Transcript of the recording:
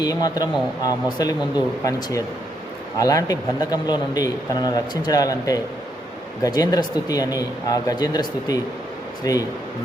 ఏమాత్రము ఆ మొసలి ముందు పనిచేయదు. అలాంటి బంధకంలో నుండి తనను రక్షించాలంటే గజేంద్ర స్తుతి అని, ఆ గజేంద్ర స్తుతి శ్రీ.